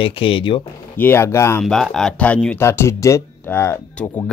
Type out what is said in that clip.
Eryo ye yagamba tatidde.